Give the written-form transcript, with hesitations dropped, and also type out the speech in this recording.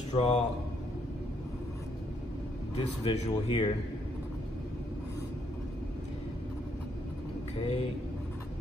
Draw this visual here. Okay.